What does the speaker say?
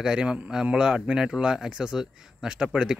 കാര്യം നമ്മൾ അഡ്മിനായിട്ടുള്ള ആക്സസ് നഷ്ടപ്പെടുത്തി.